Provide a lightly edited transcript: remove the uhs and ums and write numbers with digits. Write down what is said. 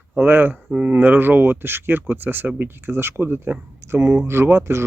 Але не розжовувати шкірку — це собі тільки зашкодити. Тому жувати.